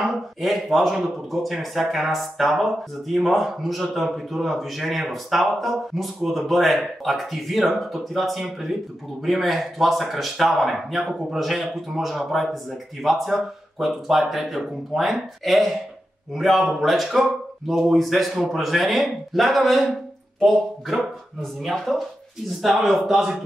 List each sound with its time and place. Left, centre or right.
0.1 s a man's voice: centre
21.4 s a man's voice: centre